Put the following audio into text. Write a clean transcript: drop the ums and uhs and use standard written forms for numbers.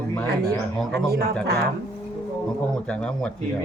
มานะ ห้องก็มาฮู้จักลาว ห้องก็ฮู้จักลาวงวดที่แล้ว